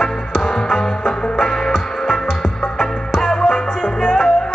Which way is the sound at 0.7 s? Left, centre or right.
Centre.